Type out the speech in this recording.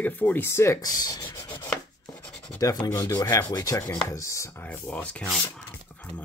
Ticket 46. I'm definitely going to do a halfway check-in because I have lost count of how much.